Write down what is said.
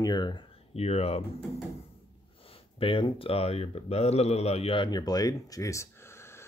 Your band, your blah, blah, blah, blah, on your blade. Jeez.